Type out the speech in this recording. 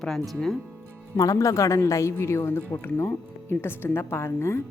இருந்துச்சுங்க. Malampuzha garden live video வந்து போட்டிருந்தோம். இன்ட்ரெஸ்ட் இருந்தால் பாருங்கள்.